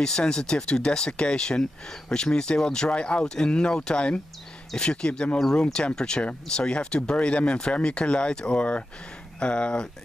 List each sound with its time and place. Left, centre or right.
0.0 s speech: centre